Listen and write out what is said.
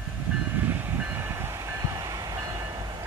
(no speech)